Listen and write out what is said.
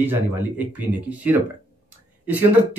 दी जाने वाली एक पीने की सिरप है। इसके अंदर।